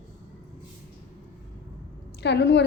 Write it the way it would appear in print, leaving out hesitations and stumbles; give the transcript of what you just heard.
खालून.